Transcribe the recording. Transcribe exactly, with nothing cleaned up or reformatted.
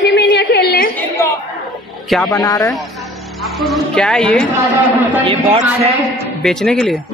Mania खेलने। क्या बना रहे हैं? क्या है ये? ये बॉट्स है। बेचने के लिए?